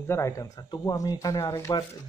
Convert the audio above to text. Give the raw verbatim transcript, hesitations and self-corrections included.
The right answer. তবু আমি এখানে আরেকবার।